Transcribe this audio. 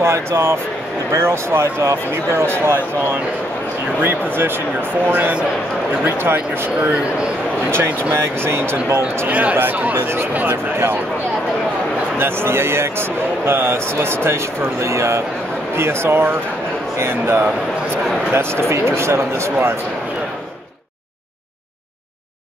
Slides off, the barrel slides off, the new barrel slides on, you reposition your forend, you retighten your screw, you change magazines and bolts, and you're back in business with a different caliber. And that's the AX solicitation for the PSR, and that's the feature set on this rifle.